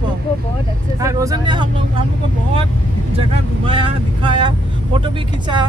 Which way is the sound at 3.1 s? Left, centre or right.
Centre.